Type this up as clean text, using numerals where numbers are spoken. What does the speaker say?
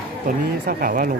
ตอนนี้ทราบข่าวว่าโรง